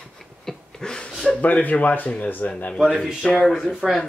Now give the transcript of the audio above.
But if you're watching this, then that means But if you share it with your friends,